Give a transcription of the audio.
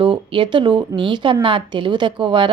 యతులు నీకన్నా తెలివి తక్కువవారా?